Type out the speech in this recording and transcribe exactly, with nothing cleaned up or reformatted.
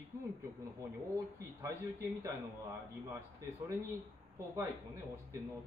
陸運局の方に大きい体重計みたいのがありまして、それにこうバイクをね、押して乗っ